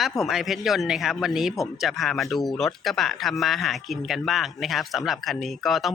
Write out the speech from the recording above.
ผมไอเพชรยนต์นะครับ วันนี้ผมจะพามาดูรถกระบะทำมาหากินกันบ้างนะครับสำหรับคันนี้ก็ต้อง